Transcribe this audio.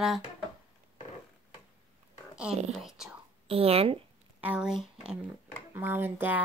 And Rachel. And Ellie and Mom and Dad.